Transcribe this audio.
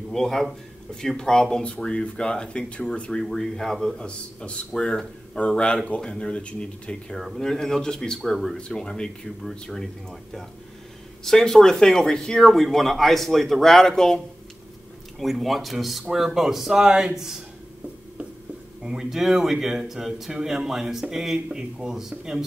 We'll have a few problems where you've got, I think, two or three where you have a square or a radical in there that you need to take care of. And they'll just be square roots. You won't have any cube roots or anything like that. Same sort of thing over here. We'd want to isolate the radical. We'd want to square both sides. When we do, we get 2m minus 8 equals m.